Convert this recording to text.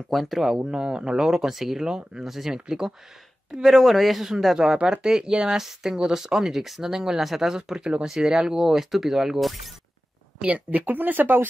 Encuentro, aún no logro conseguirlo, no sé si me explico. Pero bueno, eso es un dato aparte. Y además tengo dos Omnitrix, no tengo el lanzatazos porque lo consideré algo estúpido, algo... Bien, disculpen esa pausa.